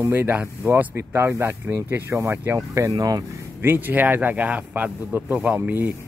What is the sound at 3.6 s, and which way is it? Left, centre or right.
Speech, right.